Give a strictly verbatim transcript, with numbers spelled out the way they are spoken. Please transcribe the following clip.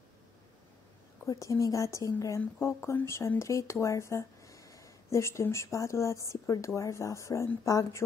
Kur të jemi gati, ngrem kokën, shohim drejt duarve dhe shtyjmë shpatullat sipër duarve, afrojmë pak.